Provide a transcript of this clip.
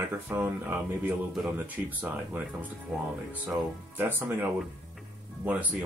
Microphone, maybe a little bit on the cheap side when it comes to quality. So that's something I would want to see.